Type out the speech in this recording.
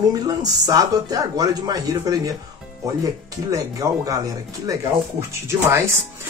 Volume lançado até agora de My Hero Academia. Olha que legal, galera, que legal, curti demais.